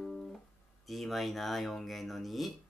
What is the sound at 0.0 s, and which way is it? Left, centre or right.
Music, centre.